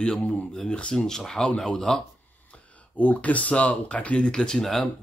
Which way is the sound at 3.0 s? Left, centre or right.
Left.